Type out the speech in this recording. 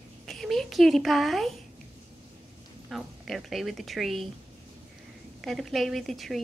Come here, cutie pie. Oh, gotta play with the tree. Gotta play with the tree.